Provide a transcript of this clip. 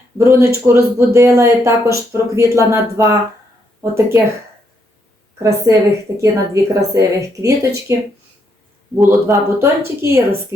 Брунечку розбудила і також проквітла на два отаких красивих, такі на дві красивих квіточки. Було два бутончики і розквітла.